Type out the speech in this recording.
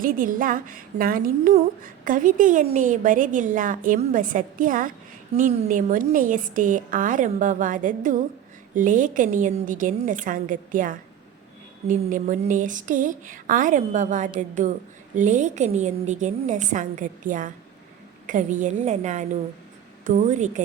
ತಿಳಿದಿಲ್ಲ, ನಾನಿನ್ನೂ ಕವಿತೆಯನ್ನೇ ಬರೆದಿಲ್ಲ ಎಂಬ ಸತ್ಯ. ನಿನ್ನೆ ಮೊನ್ನೆಯಷ್ಟೇ ಆರಂಭವಾದದ್ದು ಲೇಖನಿಯೊಂದಿಗೆನ್ನ ಸಾಂಗತ್ಯ. ನಿನ್ನೆ ಮೊನ್ನೆಯಷ್ಟೇ ಆರಂಭವಾದದ್ದು ಲೇಖನಿಯೊಂದಿಗೆನ್ನ ಸಾಂಗತ್ಯ. ಕವಿಯಲ್ಲ ನಾನು, ತೋರಿಕ.